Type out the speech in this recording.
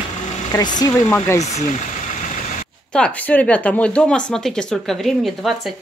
Красивый магазин. Так, все, ребята, мой дома. Смотрите, сколько времени. 20.